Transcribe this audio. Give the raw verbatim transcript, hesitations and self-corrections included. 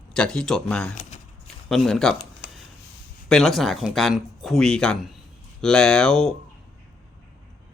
จากที่จดมา มันเหมือนกับเป็นลักษณะของการคุยกัน แล้ว